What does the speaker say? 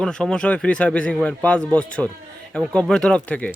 কোনো সমস্যা হয় ফ্রি সার্ভিসিং পাবেন 5 বছর এবং কোম্পানির তরফ থেকে।